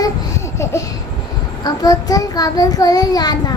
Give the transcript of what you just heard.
অবশ্যই কমেন্ট করে জানাও।